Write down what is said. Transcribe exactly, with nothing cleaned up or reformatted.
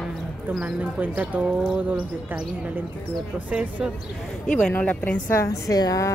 Tomando en cuenta todos los detalles y la lentitud del proceso. Y bueno, la prensa se ha